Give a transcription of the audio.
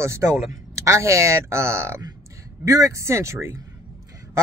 Stolen. I had Buick Century.